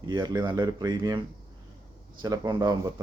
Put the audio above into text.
Yearly നല്ലൊരു premium ചിലപ്പോൾ ഉണ്ടാവും. 10.